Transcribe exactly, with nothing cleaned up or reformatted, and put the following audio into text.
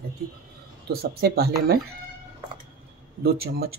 लेती हूँ। तो सबसे पहले मैं दो चम्मच।